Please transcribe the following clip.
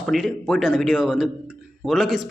பண்ணிவிட்டு போய்ட்டு அந்த வீடியோவை வந்து ஓரளவுக்கு.